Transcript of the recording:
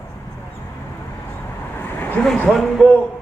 지금 선거.